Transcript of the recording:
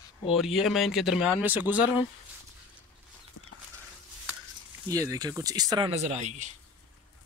और ये मैं इनके दरमियान में से गुज़र रहा हूँ। ये देखें कुछ इस तरह नज़र आएगी।